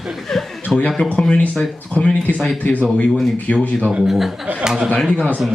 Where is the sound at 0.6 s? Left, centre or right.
Left.